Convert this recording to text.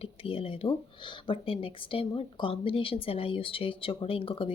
తీయలేదు. బట్ నేను next time combinations ఎలా యూస్ చేయొచ్చో కూడా ఇంకొక.